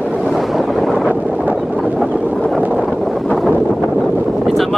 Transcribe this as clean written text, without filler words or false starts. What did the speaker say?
你知影？